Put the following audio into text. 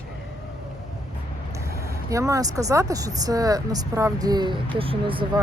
Я маю сказати, що це насправді те, що називають.